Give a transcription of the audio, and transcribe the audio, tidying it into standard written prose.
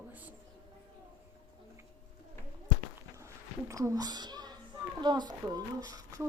Друзі, будь ласка, якщо.